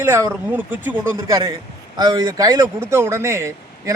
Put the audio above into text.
அவர் 3 குச்சி கொண்டு வந்திருக்காரு. இதை கையில் கொடுத்த உடனே.